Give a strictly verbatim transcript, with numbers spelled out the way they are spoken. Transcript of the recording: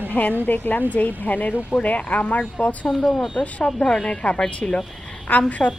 Van দেখলাম, যেই ভ্যানের উপরে আমার পছন্দ মতো সব ধরনের খাবার ছিল। আমসত্ত্ব।